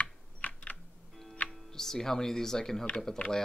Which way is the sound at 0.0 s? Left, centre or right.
Left.